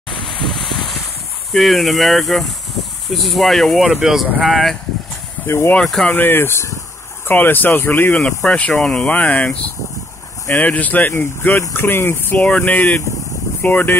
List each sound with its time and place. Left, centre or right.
0.3 s a sound: centre
1.5 s speech: centre
5.5 s speech: left